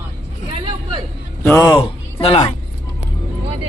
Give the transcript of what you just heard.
हो, चला.